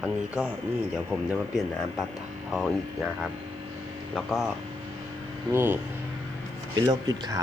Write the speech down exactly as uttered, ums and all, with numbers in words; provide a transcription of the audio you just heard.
ครั้งนี้ก็นี่เดี๋ยวผมจะมาเปลี่ยนน้ำปลาทองอีกนะครับ แล้วก็ นี่ เป็นโรคจุดขาว